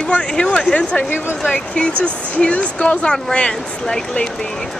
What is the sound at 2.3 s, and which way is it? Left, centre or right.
Speech, left.